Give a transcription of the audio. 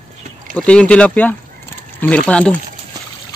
Puti yung tilapia. Meron pa nandun.